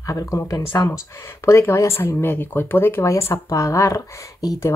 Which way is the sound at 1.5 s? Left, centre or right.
Left.